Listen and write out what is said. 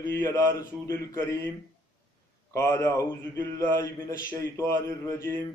अला रसूलिल करीम। क़ाल अऊज़ु बिल्लाहि मिनश शैतानिर रजीम।